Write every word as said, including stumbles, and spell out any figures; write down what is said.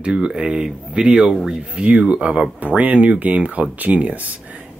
Do a video review of a brand new game called Genius.